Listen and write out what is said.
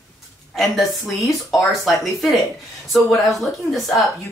And the sleeves are slightly fitted. So when I was looking this up, you